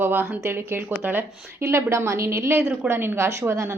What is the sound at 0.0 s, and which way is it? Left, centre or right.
Speech, right.